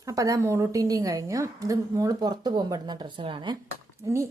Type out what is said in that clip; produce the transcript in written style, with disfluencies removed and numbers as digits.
അപ്പോൾ അതാ മോളൂട്ടീന്റെയും കഴിഞ്ഞു. ഇത് മോള് പുറത്ത് പോകുമ്പോൾ ഇടുന്ന ഡ്രസ്സുകളാണ്. ഇനി